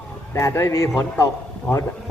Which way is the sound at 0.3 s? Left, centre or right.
Left.